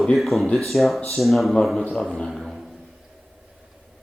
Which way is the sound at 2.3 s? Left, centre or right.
Centre.